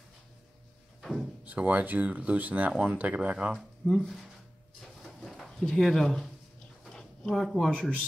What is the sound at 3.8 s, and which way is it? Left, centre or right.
Speech, centre.